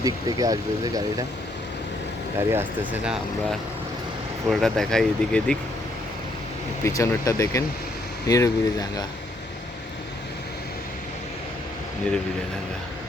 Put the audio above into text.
দিক থেকে আসবে যে গাড়িটা, গাড়ি আসতেছে না। আমরা পুরোটা দেখাই এদিক এদিক। পিছনেরটা দেখেন, নিরিবিলি জায়গা, নিরিবিলি জায়গা।